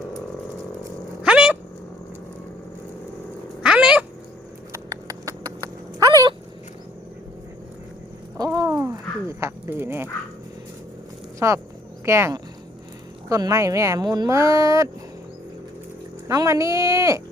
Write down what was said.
ฮามิง ฮามิง ฮามิง โอ้ดื้อคักดื้อแน่ ชอบแกล้ง ต้นไม้แม่มูนเมิด น้องมานี่